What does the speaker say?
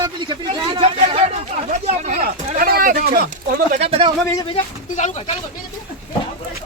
પેલી છે, પેલી છે. બધા બધા બધા ઓમાં બેસી જા, બેસી જા. તું ચાલુ કર, ચાલુ કર, બેસી જા, બેસી જા.